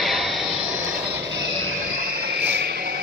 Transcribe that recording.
(no speech)